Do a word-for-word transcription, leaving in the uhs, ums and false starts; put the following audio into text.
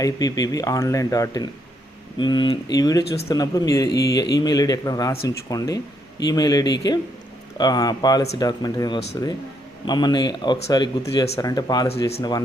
I P P B online dot in. ఈ video చూస్తున్నప్పుడు మీ ఈ ఈమెయిల్ ఐడి ఎక్కడ రాసి ఉంచుకోండి. ఈమెయిల్ ఐడికి పాలసీ డాక్యుమెంట్ అనేది వస్తుంది. మమ్మల్ని ఒకసారి గుర్తు చేస్తారంటే పాలసీ చేసిన వన్.